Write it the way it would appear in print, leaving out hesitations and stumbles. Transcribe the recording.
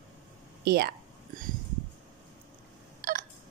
Yeah.